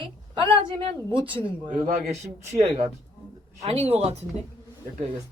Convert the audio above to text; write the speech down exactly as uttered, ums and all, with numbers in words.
빨라지면 못 치는 거예요. 음악에 심취해가 아닌 것 같은데? 약간 이게.